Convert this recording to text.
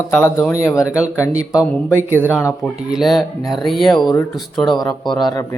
தல தோனி அவர்கள் கண்டிப்பாக மும்பைக்கு எதிரான போட்டியில் நிறைய ஒரு ட்விஸ்டோட வரப்போகிறார் அப்படின்னு.